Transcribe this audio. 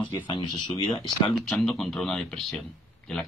10 años de su vida está luchando contra una depresión, de la